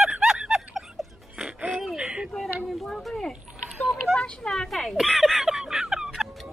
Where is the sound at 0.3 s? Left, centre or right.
Centre.